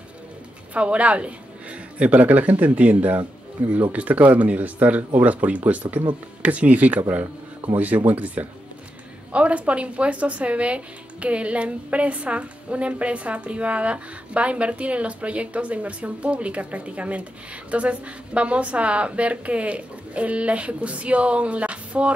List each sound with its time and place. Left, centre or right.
0.7 s speech: right
9.3 s speech: right